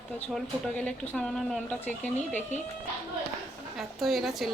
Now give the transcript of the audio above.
তো ঝোল ফুটে গেলে একটু সামান্য নুনটা চেখে নিই, দেখি। এত এরা।